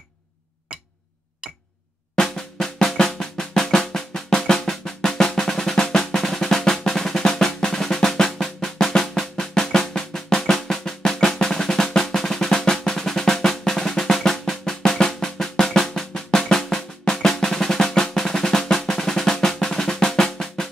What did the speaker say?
(no speech)